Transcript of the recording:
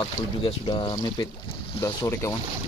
Waktu juga sudah mepet, sudah sore kawan.